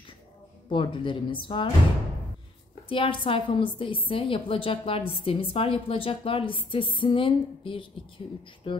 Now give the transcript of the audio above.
Bordürlerimiz var. Diğer sayfamızda ise yapılacaklar listemiz var. Yapılacaklar listesinin 1, 2, 3, 4,